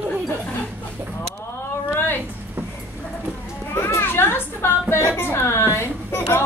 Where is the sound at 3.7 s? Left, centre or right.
Left.